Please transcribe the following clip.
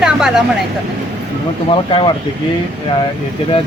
डांब आला म्हणायचा. मग तुम्हाला काय वाटते की येत्या?